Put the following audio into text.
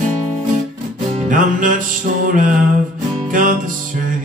And I'm not sure I've got the strength.